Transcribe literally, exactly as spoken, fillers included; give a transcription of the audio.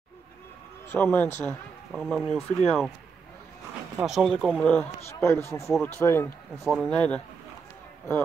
Zo mensen, welkom bij een nieuwe video. Nou, zometeen komen de spelers van Vorden twee en Vorden Neede uh,